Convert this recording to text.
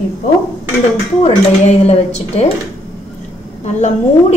இப்போது இந்த உப்பு உருண்டையை இதில் வச்சுட்டு நல்லா மூடி.